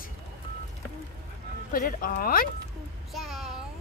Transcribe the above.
Put it on.